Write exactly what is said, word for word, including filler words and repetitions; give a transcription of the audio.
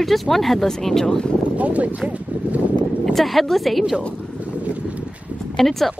Just one headless angel. Oh, legit. It's a headless angel. And it's an